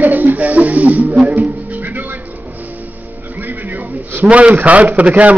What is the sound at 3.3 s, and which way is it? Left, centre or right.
Speech, right.